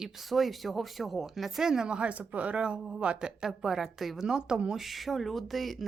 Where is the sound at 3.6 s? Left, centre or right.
Centre.